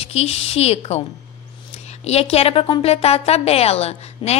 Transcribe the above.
Que esticam. E aqui era para completar a tabela, né?